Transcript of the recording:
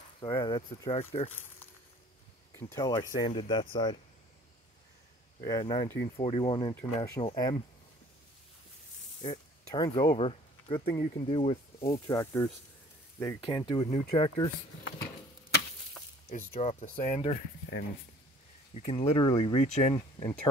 So yeah, that's the tractor. You can tell I sanded that side. Yeah, 1941 International M. It turns over. Good thing you can do with old tractors that you can't do with new tractors is drop the sander, and you can literally reach in and turn.